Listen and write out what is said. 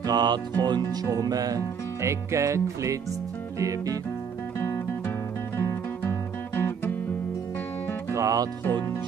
Grad kommst um e Ecke geflitzt, Liebe. Grad kommst.